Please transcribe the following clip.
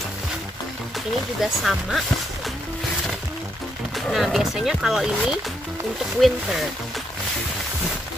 Ini juga sama. Nah, biasanya kalau ini untuk winter.